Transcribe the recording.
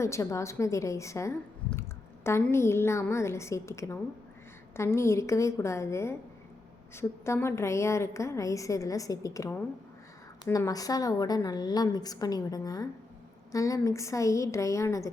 வச்ச பாஸ்மதி ரைஸை தண்ணி இல்லாமல் அதில் சேர்த்திக்கணும். தண்ணி இருக்கவே கூடாது. சுத்தமாக ட்ரையாக இருக்க ரைஸ் இதில் சேர்த்திக்கிறோம். அந்த மசாலாவோட நல்லா மிக்ஸ் பண்ணி விடுங்க. நல்லா மிக்ஸ் ஆகி ட்ரை ஆனதுக்கு.